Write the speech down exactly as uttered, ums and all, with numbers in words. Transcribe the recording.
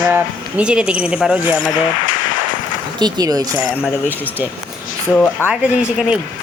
নিজেরাই দেখে নিতে পারো যে আমাদের কী কী রয়েছে আমাদের উইশ লিস্টে। সো আরেকটা জিনিস এখানে।